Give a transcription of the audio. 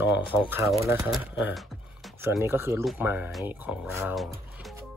หน่อของเขานะคะ ส่วนนี้ก็คือลูกไม้ของเรา